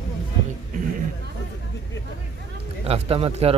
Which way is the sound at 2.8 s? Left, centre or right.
Right.